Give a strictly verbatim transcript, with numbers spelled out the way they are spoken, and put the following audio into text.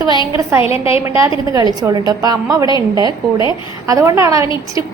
ഭയങ്കര സൈലന്റായി മിണ്ടാതിരുന്ന് കളിച്ചോളും കേട്ടോ. അപ്പോൾ അമ്മ ഇവിടെ ഉണ്ട് കൂടെ, അതുകൊണ്ടാണ് അവന് ഇച്ചിരി.